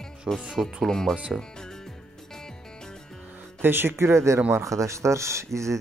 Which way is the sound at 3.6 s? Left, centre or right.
Right.